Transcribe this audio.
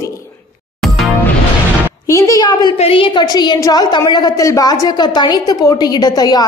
இந்தியாவில் பெரிய கட்சி என்றால் தமிழகத்தில் பாஜக தனித்து போட்டியிட தயார்.